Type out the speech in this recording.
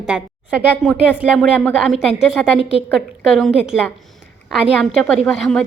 सगळ्यात मोठे असल्यामुळे मग आम्ही त्यांच्याच हाताने केक कट करून घेतला आणि आमच्या परिवारामध्ये.